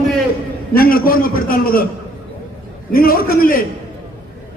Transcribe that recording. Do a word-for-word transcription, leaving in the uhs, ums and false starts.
ഞങ്ങൾക്ക് ഓർമ്മപ്പെടുത്താനുള്ളത്. നിങ്ങൾ ഓർക്കുന്നില്ലേ?